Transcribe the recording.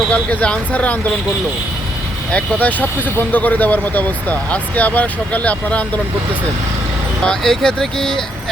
গতকালকে যে আনসাররা আন্দোলন করলো, এক কথায় সব কিছু বন্ধ করে দেওয়ার মতো অবস্থা। আজকে আবার সকালে আপনারা আন্দোলন করতেছেন, এই ক্ষেত্রে কি?